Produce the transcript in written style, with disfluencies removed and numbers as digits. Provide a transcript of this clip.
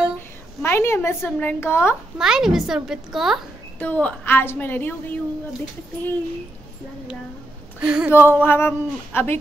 My name is Simran Kaur. My name is Sarpreet Kaur. तो आज मैं ready हो गई हूँ, आप देख सकते हैं। ला ला ला। तो हम अभी।